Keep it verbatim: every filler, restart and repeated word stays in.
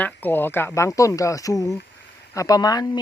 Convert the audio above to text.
กอกะบางต้นก็สูง อ่าประมาณ